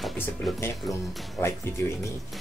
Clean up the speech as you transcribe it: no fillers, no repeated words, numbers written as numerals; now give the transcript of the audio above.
Tapi sebelumnya yang belum like video ini,